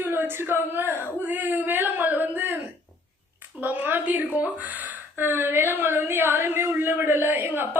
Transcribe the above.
வச்சுருக்காங்க. வேலம்மாள் வந்து மாட்டியிருக்கோம். வேலம்மாள் வந்து யாருமே உள்ளே விடலை. எங்கள் அப்பா.